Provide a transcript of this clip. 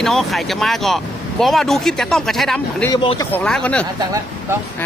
เนาะใครจะมาก็บอกว่าดูคลิปจะต้อมกับชายดำอันนี้จะบอกเจ้าของร้านก่อนเนอะ จากแล้วต้อง